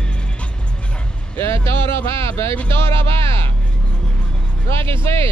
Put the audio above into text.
Yeah, throw it up high, baby. Throw it up high. So I can see.